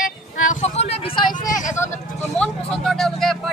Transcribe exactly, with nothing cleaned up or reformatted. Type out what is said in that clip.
সকলোৱে বিচাৰিছে এজন মন পচন্দৰ তেওঁলোকে।